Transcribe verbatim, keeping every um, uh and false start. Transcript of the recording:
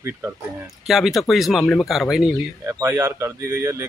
पीट करते हैं। क्या अभी तक कोई इस मामले में कार्रवाई नहीं हुई है? F I R कर दी गई है।